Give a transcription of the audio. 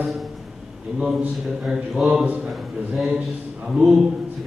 Em nome do secretário de Obras, que está aqui presente, a Lu,